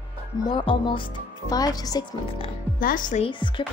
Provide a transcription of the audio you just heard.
More almost 5 to 6 months now. Lastly,